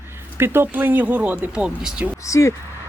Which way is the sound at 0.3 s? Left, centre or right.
Right.